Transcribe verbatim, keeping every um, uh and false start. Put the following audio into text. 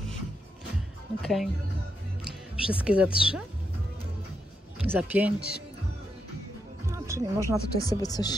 Okej. Wszystkie za trzy? Za pięć. No, czyli można tutaj sobie coś.